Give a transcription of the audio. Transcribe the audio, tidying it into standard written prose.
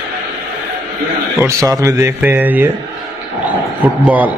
और साथ में देख रहे हैं ये फुटबॉल।